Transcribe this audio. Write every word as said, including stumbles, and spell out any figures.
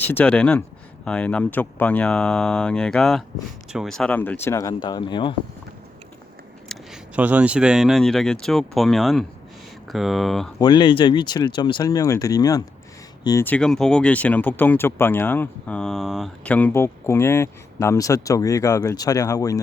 시절에는 아, 남쪽 방향에가 쭉 사람들 지나간 다음에요. 조선시대에는 이렇게 쭉 보면 그 원래 이제 위치를 좀 설명을 드리면 이 지금 보고 계시는 북동쪽 방향 어, 경복궁의 남서쪽 외곽을 촬영하고 있는.